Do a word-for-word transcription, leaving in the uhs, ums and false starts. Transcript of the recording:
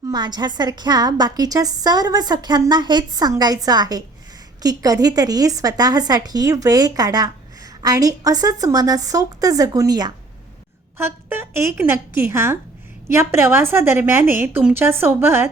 माझ्यासारख्या बाकीच्या सर्व सख्यांना हेच सांगायचं आहे की कधीतरी स्वतःसाठी वेळ काढा आणि असंच मनसोक्त जगून या. फक्त एक नक्की हां, या प्रवासादरम्याने तुमच्यासोबत.